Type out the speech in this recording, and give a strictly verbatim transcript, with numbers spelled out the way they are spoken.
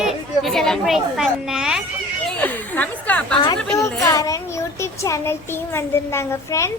Celebrate பண்ணேன். ஆட்டோக்காரன் YouTube channel team வந்திருந்தாங்க ஃப்ரெண்ட்ஸ்.